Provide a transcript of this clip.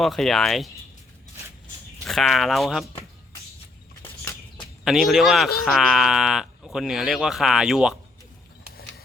ก็ขยาย คาเราครับ อันนี้เขาเรียกว่าคา คนเหนือเรียกว่าคาหยวก